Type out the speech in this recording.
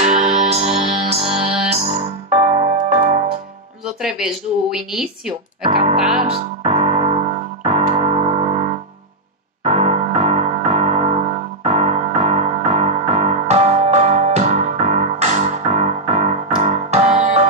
Vamos outra vez do início a cantar.